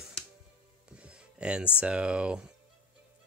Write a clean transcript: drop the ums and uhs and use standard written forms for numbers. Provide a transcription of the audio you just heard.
And so